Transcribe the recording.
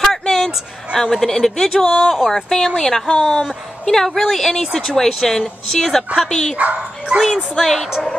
Apartment, with an individual or a family in a home, you know, really any situation. She is a puppy, clean slate.